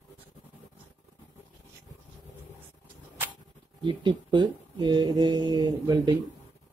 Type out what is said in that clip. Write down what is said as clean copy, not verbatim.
ഈ ടിപ്പ് ഇത് വെൽഡിങ്.